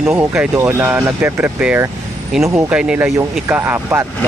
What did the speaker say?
Hinuhukay doon na nagpe-prepare, hinuhukay nila yung ika-apat, no?